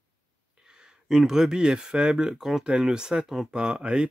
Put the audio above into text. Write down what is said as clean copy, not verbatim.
Une brebis est faible quand elle ne s'attend pas à